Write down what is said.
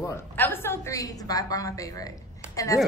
Episode 3 is by far my favorite. And that's